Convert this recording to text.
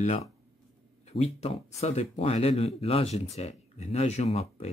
ولا 8 ans, ça dépend على l'âge نتاعي. هنا je m'appelle.